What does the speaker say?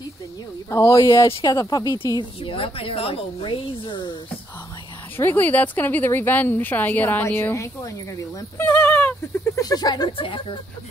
Teeth than you. You Oh yeah, she got the puppy teeth. Yep, they're like razors. Oh my gosh. Wrigley, that's going to be the revenge I get on you. Your ankle and you're going to be limping. She tried to attack her.